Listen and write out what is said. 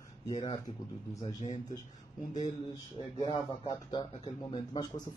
hierárquico dos agentes, um deles grava, capta aquele momento, mas com essa